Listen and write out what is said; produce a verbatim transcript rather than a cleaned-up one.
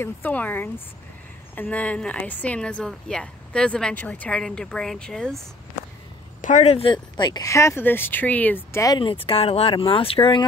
Thorns. And then I assume those will, yeah, those eventually turn into branches. Part of the, like half of this tree is dead and it's got a lot of moss growing.